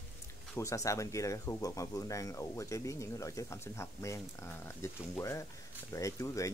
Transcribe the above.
Khu xa xa bên kia là cái khu vực mà Vương đang ủ và chế biến những cái loại chế phẩm sinh học, men, dịch trùng quế, ghẹ chuối, ghẹ.